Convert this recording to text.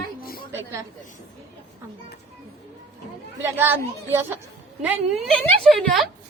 Bekle. Bir dakika. Ne söylüyorsun?